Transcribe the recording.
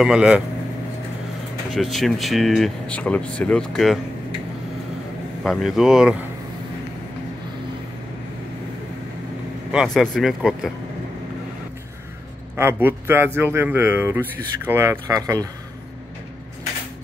O'sha chimchi, ishqilib селедка, pomidor. Assortiment katta. Ha, bu yerda отдел da endi русский shokolad, har xil.